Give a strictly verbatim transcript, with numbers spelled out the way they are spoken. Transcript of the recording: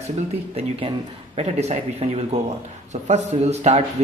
Flexibility, then you can better decide which one you will go on. So first we will start with.